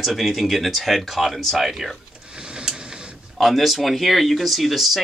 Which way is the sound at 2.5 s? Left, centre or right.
Centre.